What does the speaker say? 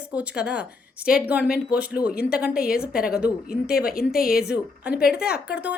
చేసుకోవచ్చు కదా. State government పోస్టులు ఇంతకంటే ఏజ్ పెరగదు, ఇంతే ఇంతే ఏజు అని పెడితే అక్కడితో.